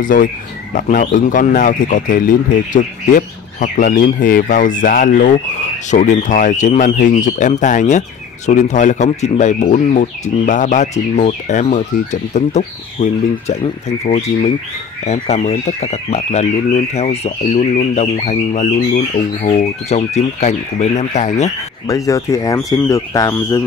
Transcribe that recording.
Rồi, bác nào ứng con nào thì có thể liên hệ trực tiếp hoặc là liên hệ vào Zalo, số điện thoại trên màn hình giúp em Tài nhé. Số điện thoại là 0974 193 391, em ở thị trấn Tân Túc, huyện Bình Chánh, thành phố Hồ Chí Minh. Em cảm ơn tất cả các bác đã luôn luôn theo dõi, luôn luôn đồng hành và luôn luôn ủng hộ cho dòng chim cảnh của bên em Tài nhé. Bây giờ thì em xin được tạm dừng.